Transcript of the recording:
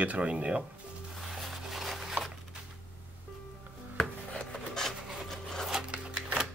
들어있네요.